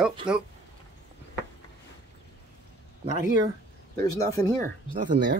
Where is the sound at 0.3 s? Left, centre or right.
Centre.